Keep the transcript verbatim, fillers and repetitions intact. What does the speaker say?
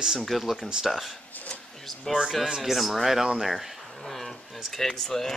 Some good looking stuff. Here's Borka. Let's, let's get him right on there. Mm, his kegs there.